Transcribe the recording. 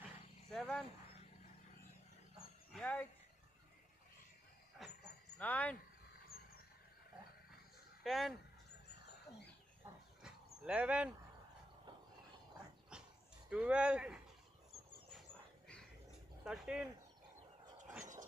7, 8, 9, 10, 11, 12, 13.